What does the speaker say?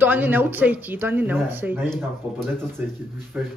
To ani neucítí, to ani neucítí. Ne, není tam popel, jde to cítit, už.